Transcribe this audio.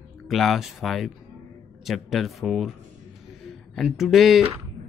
Class 5, Chapter 4, and today